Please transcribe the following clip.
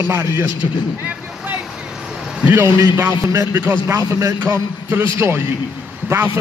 Somebody yesterday. You don't need Baphomet because Baphomet come to destroy you. Baphomet.